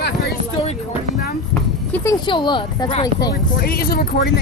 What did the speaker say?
Are you still recording them? He thinks you'll look. That's what he thinks. Is it recording?